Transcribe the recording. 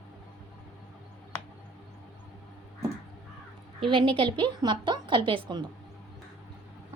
ఇవన్నీ కలిపి మొత్తం కలిపేసుకుందాం.